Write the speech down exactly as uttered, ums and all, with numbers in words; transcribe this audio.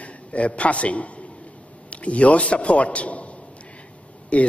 Uh, passing. Your support.